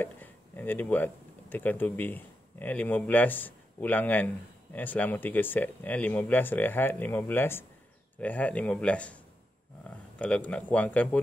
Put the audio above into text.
Jadi buat tekan tubi. 15 ulangan selama 3 set. 15 rehat, 15 rehat, 15. Kalau nak kurangkan pun.